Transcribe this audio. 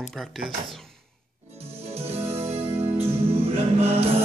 Practice.